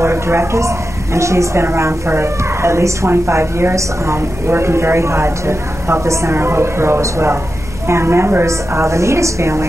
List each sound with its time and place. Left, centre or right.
0.0 s a woman's voice: right
6.3 s a woman's voice: right
8.5 s a woman's voice: right